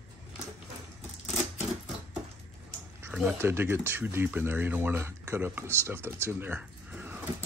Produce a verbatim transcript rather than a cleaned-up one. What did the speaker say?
Try not to dig it too deep in there. You don't want to cut up the stuff that's in there.